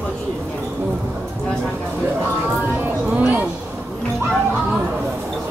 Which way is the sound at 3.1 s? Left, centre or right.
Right.